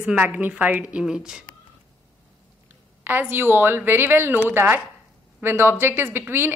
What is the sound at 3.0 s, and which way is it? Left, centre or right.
A woman's voice, right.